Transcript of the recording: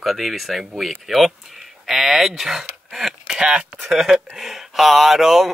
A Davis meg bújik, jó? 1, 2, 3.